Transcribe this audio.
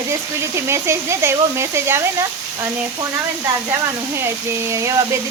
હજી સ્કૂલેથી મેસેજ નહીં આવ્યો, મેસેજ આવે ને અને ફોન આવે ને તાર જવાનું હે, એટલે એવા 2.